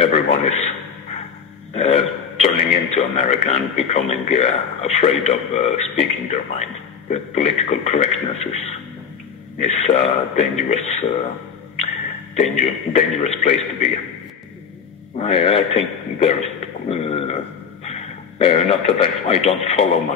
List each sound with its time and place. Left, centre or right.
0.0 s a sound: left
1.7 s a man's voice: left
12.4 s speech: left
15.1 s speech: left
16.9 s a sound: left
17.8 s a man's voice: left